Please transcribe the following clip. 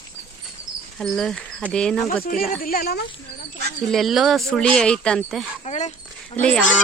ಅಲ್ಲೋ ಅದೇನೋ ಗೊತ್ತಿಲ್ಲ. ಇಲ್ಲೆಲ್ಲೋ ಸುಳಿ ಐತಂತೆ ಅಲ್ಲಿ.